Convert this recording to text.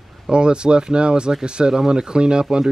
All that's left now is, like I said, I'm going to clean up under.